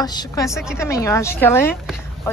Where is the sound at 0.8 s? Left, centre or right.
Centre.